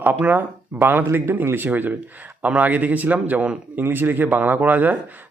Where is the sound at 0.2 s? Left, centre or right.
Right.